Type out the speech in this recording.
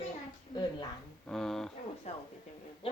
เอิ้นหลาน อ๋อ ยามมื้อเช้าสิจังเอิ้น